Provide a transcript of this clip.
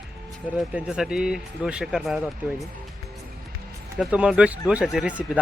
तर त्यांच्यासाठी डोसे करणार आहेत वाटते वहिनी. तर तुम्हाला डोशाची रेसिपी.